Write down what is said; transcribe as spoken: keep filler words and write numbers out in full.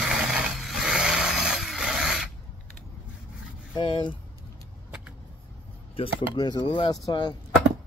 And just for grins the last time.